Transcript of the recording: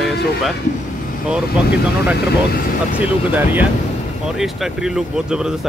ये शॉप है। और बाकी दोनों ट्रैक्टर बहुत अच्छी लुक दे रही है और इस ट्रैक्टर की लुक बहुत ज़बरदस्त।